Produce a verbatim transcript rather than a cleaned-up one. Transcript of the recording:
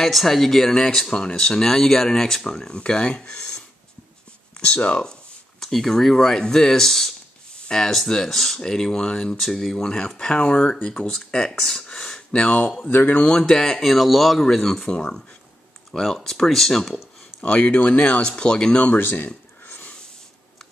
That's how you get an exponent. So now you got an exponent, okay? So you can rewrite this as this, eighty-one to the one half power equals x. Now, they're gonna want that in a logarithm form. Well, it's pretty simple. All you're doing now is plugging numbers in.